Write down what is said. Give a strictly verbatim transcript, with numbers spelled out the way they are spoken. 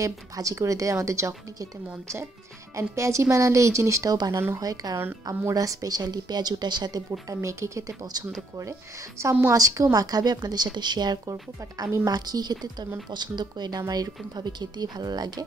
ভাজি করে দেয় আমাদের যখনই খেতে মন চায়। অ্যান্ড পেঁয়াজি বানালে এই জিনিসটাও বানানো হয়, কারণ আম্মুরা স্পেশালি পেঁয়াজুটার সাথে বুটটা মেখে খেতে পছন্দ করে। সো আম্মু আজকেও মাখাবে, আপনাদের সাথে শেয়ার করব। বাট আমি মাখিয়ে খেতে তেমন পছন্দ করি না, আমার এরকমভাবে খেতেই ভালো লাগে।